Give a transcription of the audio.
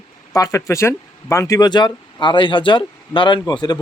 Perfect fashion, Bunty বাজার, 2500, নারায়ণগঞ্জ। এটা।